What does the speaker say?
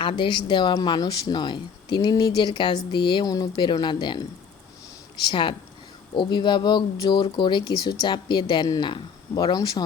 আদেশ দেওয়া মানুষ নয়, তিনি নিজের কাজ দিয়ে অনুপ্রেরণা দেন। 7, অভিভাবক জোর করে কিছু চাপিয়ে দেন না, বরং।